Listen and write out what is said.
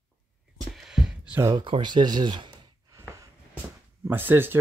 So, of course, this is my sister.